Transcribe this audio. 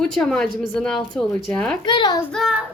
Bu çam ağacımızın altı olacak. Biraz da.